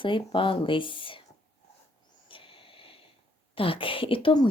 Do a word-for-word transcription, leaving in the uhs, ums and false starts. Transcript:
Посипались. Так, і тому.